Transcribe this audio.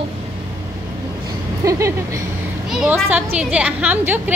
वो सब चीज़ें हम जो।